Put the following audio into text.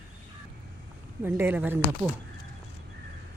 வெண்டையில் வருங்க பூ.